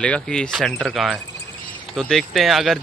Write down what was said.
चलेगा कि सेंटर कहाँ है। तो देखते हैं, अगर।